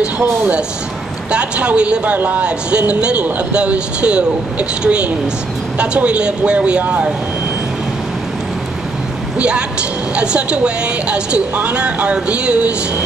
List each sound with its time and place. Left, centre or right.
0.0 s a woman's voice: right
2.1 s a woman's voice: right
9.4 s a woman's voice: right